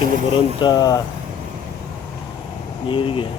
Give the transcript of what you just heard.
ಬರುವಂಥ ನೀರಿಗೆ.